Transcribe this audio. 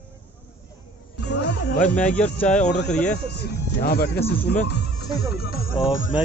भाई मैगी और चाय ऑर्डर करिए यहाँ बैठ के सिसु में, और।